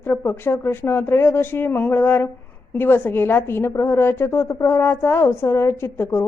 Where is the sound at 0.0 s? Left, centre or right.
Left.